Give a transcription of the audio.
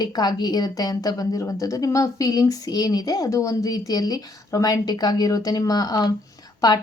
ಆಗಿ ಇರುತ್ತೆ ಅಂತ ಬಂದಿರುವಂಥದ್ದು. ನಿಮ್ಮ ಫೀಲಿಂಗ್ಸ್ ಏನಿದೆ ಅದು ಒಂದು ರೀತಿಯಲ್ಲಿ ರೊಮ್ಯಾಂಟಿಕ್ ಆಗಿರುತ್ತೆ. ನಿಮ್ಮ.